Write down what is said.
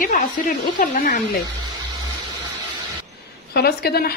عصير القوطه اللي أنا عاملاه. خلاص كده أنا.